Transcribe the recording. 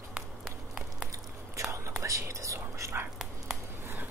Çoğunlukla şeyi de sormuşlar.